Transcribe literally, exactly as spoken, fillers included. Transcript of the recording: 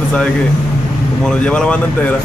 Sabe que como lo lleva la banda entera.